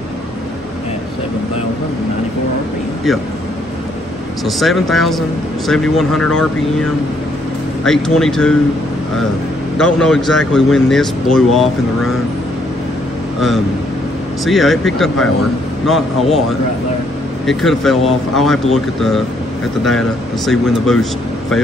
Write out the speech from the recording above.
At 7,094 RPM. Yeah. So 7,000, 7,100 RPM, 822. Don't know exactly when this blew off in the run. So yeah, it picked up power. Not a lot. Right there. It could have fell off. I'll have to look at the data and see when the boost fell.